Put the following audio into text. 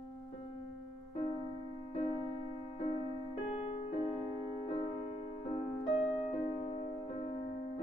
(no speech)